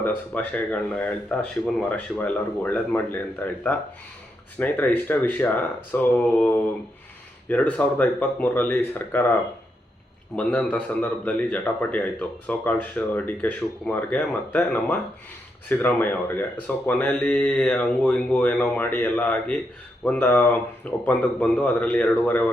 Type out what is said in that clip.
ಶುಭಾಶಯಗಳನ್ನ ಹೇಳ್ತಾ, ಶಿವನ್ ವರ ಶಿವ ಎಲ್ಲರಿಗೂ ಒಳ್ಳೇದು ಮಾಡಲಿ ಅಂತ ಹೇಳ್ತಾ, ಸ್ನೇಹಿತರೆ, ಇಷ್ಟೇ ವಿಷಯ. ಸೊ 2023ರಲ್ಲಿ ಸರ್ಕಾರ ಬಂದಂಥ ಸಂದರ್ಭದಲ್ಲಿ ಜಟಾಪಟಿ ಆಯಿತು, so called DK ಶಿವಕುಮಾರ್ಗೆ ಮತ್ತು ನಮ್ಮ ಸಿದ್ದರಾಮಯ್ಯ ಅವ್ರಿಗೆ. ಸೊ ಕೊನೆಯಲ್ಲಿ ಹಂಗು ಹಿಂಗು ಏನೋ ಮಾಡಿ ಎಲ್ಲ ಆಗಿ ಒಂದು ಒಪ್ಪಂದಕ್ಕೆ ಬಂದು ಅದರಲ್ಲಿ 2.5.